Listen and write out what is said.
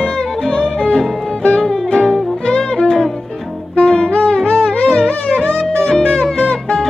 (no speech)